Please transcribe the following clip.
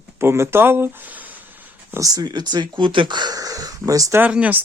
По металу. Цей кутик майстерня.